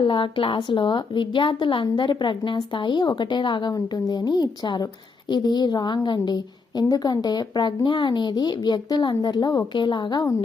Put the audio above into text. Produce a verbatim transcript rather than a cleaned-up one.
క్లాస్లో విద్యార్థులందరి ప్రజ్ఞాస్థాయి ఒకటేలాగా ఉంటుంది అని ఇచ్చారు. ఇది రాంగ్ అండి. ఎందుకంటే ప్రజ్ఞ అనేది వ్యక్తులందరిలో ఒకేలాగా ఉండదు.